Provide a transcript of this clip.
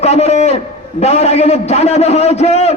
কবরে দেওয়ার আগে যে জানাজা হয়েছে।